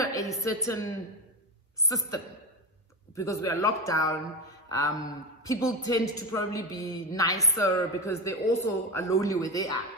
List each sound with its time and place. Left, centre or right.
0.0 s a woman's voice: centre
1.9 s a man's voice: centre